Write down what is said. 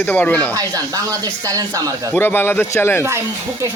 দিতে পারবে না। ভাইজান, বাংলাদেশ চ্যালেঞ্জ আমার কাছে। পুরো বাংলাদেশ চ্যালেঞ্জ। ভাই, বুকে।